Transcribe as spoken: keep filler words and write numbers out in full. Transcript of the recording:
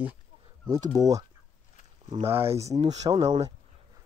Muito boa. Mas no chão não, né?